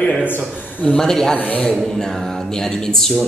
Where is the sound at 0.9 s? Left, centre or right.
Centre.